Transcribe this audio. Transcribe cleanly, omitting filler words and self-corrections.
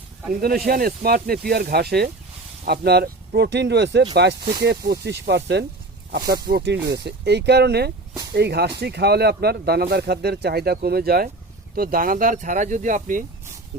Indonesian smart Napier ঘাসে আপনার protein রয়েছে 22 থেকে 25% আপনার প্রোটিন রয়েছে। এই কারণে এই ঘাসটি খাওয়ালে আপনার দানাদার খাদ্যের চাহিদা কমে যায়। তো দানাদার ছাড়া যদি আপনি